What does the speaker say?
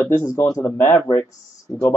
But this is going to the Mavericks. We go